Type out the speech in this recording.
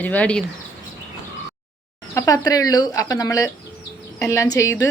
പരിപാടി. അപ്പം അത്രയേ ഉള്ളൂ. അപ്പം നമ്മൾ എല്ലാം ചെയ്ത്.